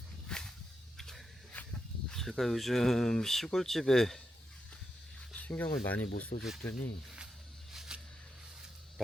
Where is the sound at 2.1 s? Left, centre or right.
Centre.